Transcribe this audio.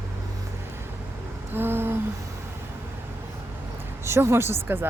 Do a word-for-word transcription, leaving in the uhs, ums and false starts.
Що можу сказати?